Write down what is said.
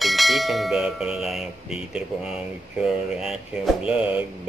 Notification bell para lang updated po ang future reaction vlog.